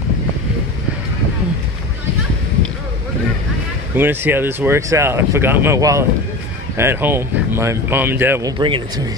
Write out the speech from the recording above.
We're gonna see how this works out. I forgot my wallet at home. My mom and dad won't bring it to me.